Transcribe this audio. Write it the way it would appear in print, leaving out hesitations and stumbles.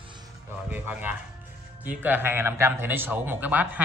Rồi về phần chiếc 2500 thì nó sở hữu một cái bát.